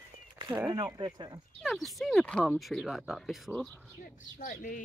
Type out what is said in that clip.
Okay. They're not bitter. Never seen a palm tree like that before. Looks slightly.